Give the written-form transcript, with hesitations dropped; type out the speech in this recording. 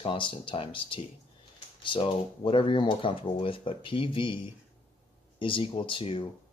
Constant times T. So whatever you're more comfortable with, but PV is equal to